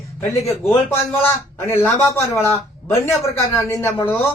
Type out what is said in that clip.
એટલે કે ગોળ પાનવાળા અને લાંબા પાનવાળા બંને પ્રકારના નિંદામણો.